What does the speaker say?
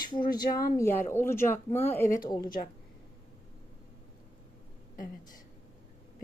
Vuracağım yer olacak mı? Evet, olacak. Evet.